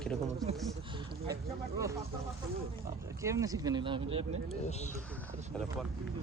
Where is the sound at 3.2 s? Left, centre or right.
Centre.